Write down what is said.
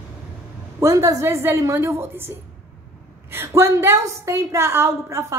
Quantas vezes Ele manda, eu vou dizer. Quando Deus tem algo para